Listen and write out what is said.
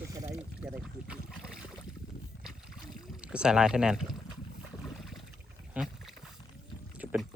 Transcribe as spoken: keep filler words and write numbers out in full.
จะได้จะได้ขึ้น คือใส่ลายแท้แนน หึ จะเป็น